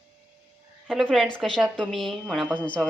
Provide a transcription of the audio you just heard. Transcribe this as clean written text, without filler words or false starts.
Hello friends, कशात तुम्ही? मनापासून स्वागत.